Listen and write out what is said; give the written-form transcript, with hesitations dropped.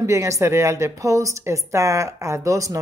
También el cereal de Post está a